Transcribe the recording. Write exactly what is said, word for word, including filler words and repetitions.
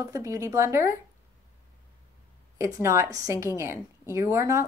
Of the Beautyblender, it's not sinking in. You are not